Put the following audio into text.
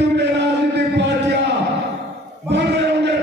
में राजनीतिक पार्टियां बढ़ रहे होंगे।